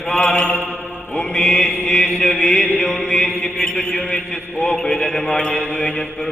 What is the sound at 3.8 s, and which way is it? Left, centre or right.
Chant, centre.